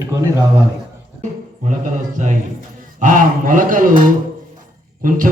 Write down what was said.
పెట్టుకొని రావాలి. మొలకలు వస్తాయి. ఆ మొలకలు కొంచెం.